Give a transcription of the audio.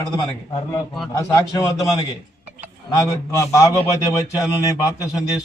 మనకి ఆ సాక్ష్యం వద్దు మనకి. నాకు బాగోపోతే వచ్చాను, నేను బాప్తిసం.